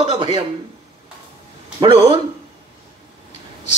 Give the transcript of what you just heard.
भयम. म्हणून.